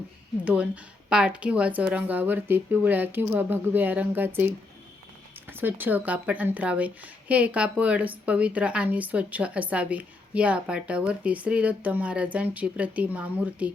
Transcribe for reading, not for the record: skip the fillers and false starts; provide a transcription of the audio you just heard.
2. पाट किंवा चौरंगावरती पिवळ्या किंवा भगव्या रंगाचे स्वच्छ कापड अंथरावे. हे कापड पवित्र आणि स्वच्छ असावे. या पाटावरती श्री दत्त महाराजांची प्रतिमा, मूर्ती.